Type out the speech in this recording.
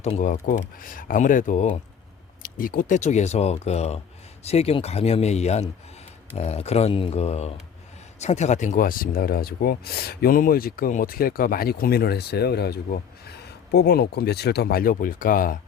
것 같고, 아무래도 이 꽃대 쪽에서 그 세균 감염에 의한 그런 그 상태가 된 것 같습니다. 그래가지고 요 놈을 지금 어떻게 할까 많이 고민을 했어요. 그래가지고 뽑아놓고 며칠 더 말려볼까.